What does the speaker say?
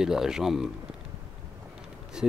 La jambe. C'est